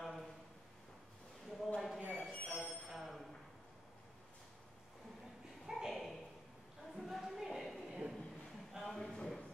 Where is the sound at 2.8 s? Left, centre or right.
Centre.